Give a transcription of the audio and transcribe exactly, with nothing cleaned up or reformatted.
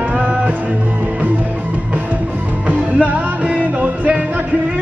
나는 언제나 그.